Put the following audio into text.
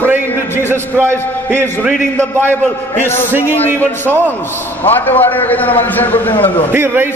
Praying to Jesus Christ. He is reading the Bible. He is singing even songs. പാട്ട് പാടുകയൊക്കെ ചെയ്യുന്ന മനുഷ്യനെ കുറിച്ച് നിങ്ങൾ എന്ത് He raised